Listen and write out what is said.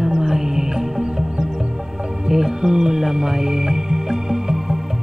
Mai e, e hula mai e.